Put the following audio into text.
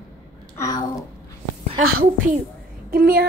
Ow. I help you. Give me a